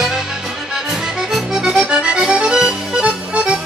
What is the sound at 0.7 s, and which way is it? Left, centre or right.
Accordion, centre.